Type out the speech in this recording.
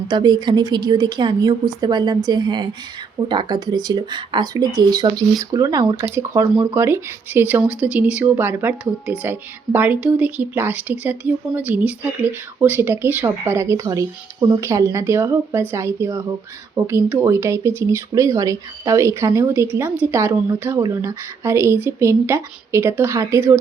তবে এখানে ভিডিও দেখে আমিও বুঝতে পারলাম যে হ্যাঁ, ও টাকা ধরেছিল। আসলে যেই সব জিনিসগুলো না ওর কাছে খড়মড় করে, সেই সমস্ত জিনিসই ও বারবার ধরতে চায়। বাড়িতেও দেখি প্লাস্টিক জাতীয় কোনো জিনিস থাকলে ও সেটাকেই সব্বার আগে ধরে। কোনো খেলনা দেওয়া হোক বা যাই দেওয়া হোক, ও কিন্তু ওই টাইপের জিনিসগুলোই ধরে। তাও এখানেও দেখলাম যে তার অন্যথা হলো না। আর এই যে পেনটা, এটা তো হাতে ধরতে।